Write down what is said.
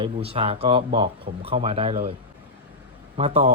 บูชาก็บอกผมเข้ามาได้เลย มาต่อ